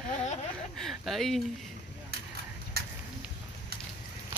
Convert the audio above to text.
Ay.